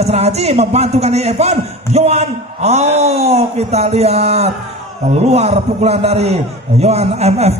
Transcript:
Haji membantu kali Evan Yohan. Oh, kita lihat keluar pukulan dari Yohan MF.